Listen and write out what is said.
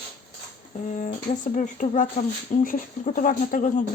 Ja sobie już tu wracam. Muszę się przygotować na tego znowu.